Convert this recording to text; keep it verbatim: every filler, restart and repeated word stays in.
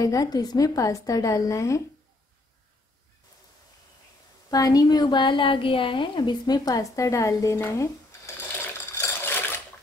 तो इसमें पास्ता डालना है। पानी में उबाल आ गया है, अब इसमें पास्ता डाल देना है।